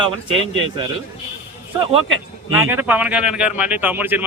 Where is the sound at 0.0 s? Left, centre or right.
Centre.